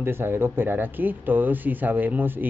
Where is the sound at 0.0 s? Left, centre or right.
Right.